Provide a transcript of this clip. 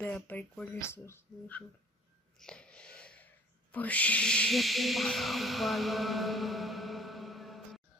Да, прикольно слышу. Вообще похвально.